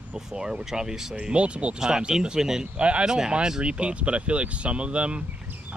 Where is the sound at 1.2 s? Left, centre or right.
Right.